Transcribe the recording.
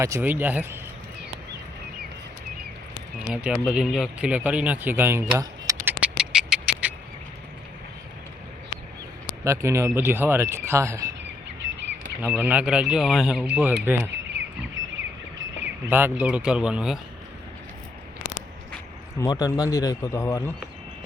પાછી વહી જાય. ત્યાં બધી જો ખીલે કરી નાખીએ ગાય ઘા. બાકીની બધી સવારે જ ખાહે. અને આપણો નાગરાજ જો અહીંયા ઊભો છે, ભેં ભાગ દોડ કરવાનું છે. મોટર બાંધી રાખ્યો તો સવારનું.